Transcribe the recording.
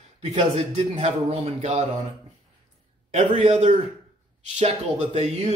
Because it didn't have a Roman god on it. Every other shekel that they